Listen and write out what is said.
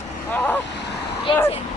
Ah!